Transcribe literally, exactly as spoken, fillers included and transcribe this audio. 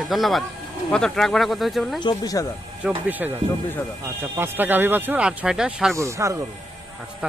ধন্যবাদ। কত ট্রাক ভাড়া কত হয়েছে বললেন? চব্বিশ হাজার। চব্বিশ হাজার। চব্বিশ হাজার। আচ্ছা, পাঁচটা গাভী বাছুর আর ছয়টা ষাঁড় গরু। ষাঁড় গরু। আচ্ছা।